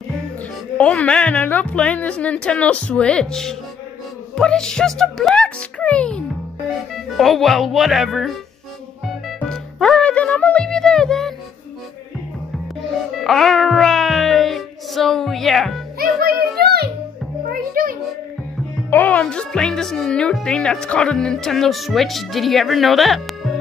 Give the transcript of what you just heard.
Oh man, I love playing this Nintendo Switch. But it's just a black screen. Oh well, whatever. Alright then, I'm gonna leave you there then. Alright, so yeah. Hey, what are you doing? What are you doing? Oh, I'm just playing this new thing that's called a Nintendo Switch. Did you ever know that?